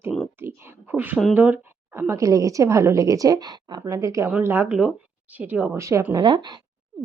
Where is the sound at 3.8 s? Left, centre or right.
Right.